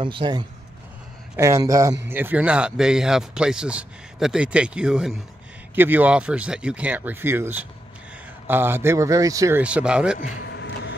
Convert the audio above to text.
I'm saying? And if you're not, they have places that they take you and give you offers that you can't refuse. They were very serious about it.